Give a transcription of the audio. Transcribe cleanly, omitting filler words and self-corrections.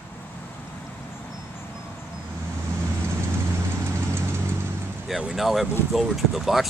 Yeah, we now have moved over to the box